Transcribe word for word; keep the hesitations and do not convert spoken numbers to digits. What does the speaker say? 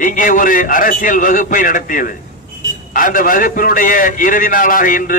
இங்கே ஒரு அரசியல் வகுப்பை நடத்தியது. அந்த வகுப்பினுடைய இறுதி நாளாக இன்று.